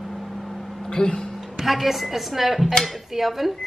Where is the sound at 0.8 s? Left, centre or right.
Centre.